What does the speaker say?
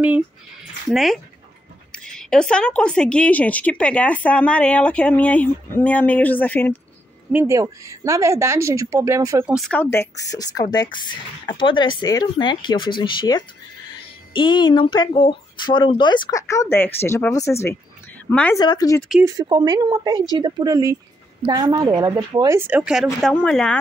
Mim, né? Eu só não consegui, gente, que pegar essa amarela que a minha amiga Josefine me deu. Na verdade, gente, o problema foi com os caudex. Os caudex apodreceram, né? Que eu fiz o enxerto. E não pegou. Foram dois caudex, gente, pra vocês verem. Mas eu acredito que ficou menos uma perdida por ali da amarela. Depois eu quero dar uma olhada.